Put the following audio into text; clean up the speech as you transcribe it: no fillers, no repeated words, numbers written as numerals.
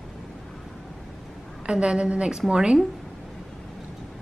And then in the next morning,